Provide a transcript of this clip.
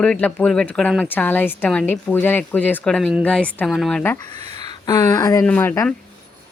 ఇట్లా పూలు పెట్టుకోవడం నాకు చాలా ఇష్టం అండి. పూజలు ఎక్కువ చేసుకోవడం ఇంకా ఇష్టం అనమాట. అదనమాట.